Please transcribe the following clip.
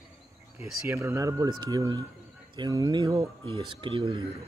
Que siembra un árbol, tiene un hijo y escribe un libro.